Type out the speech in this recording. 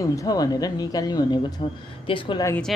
हुन्छ भनेर निकाल्ने भनेको छ। त्यसको लागि चाहिँ।